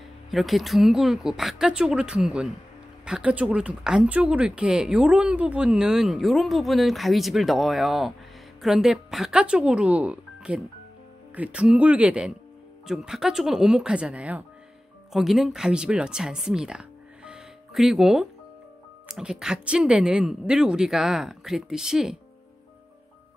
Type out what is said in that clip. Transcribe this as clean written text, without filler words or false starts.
이렇게 둥글고 바깥쪽으로 둥근, 바깥쪽으로 둥, 안쪽으로 이렇게 요런 부분은 가위집을 넣어요. 그런데 바깥쪽으로 이렇게 둥글게 된, 좀 바깥쪽은 오목하잖아요. 거기는 가위집을 넣지 않습니다. 그리고 이렇게 각진 데는 늘 우리가 그랬듯이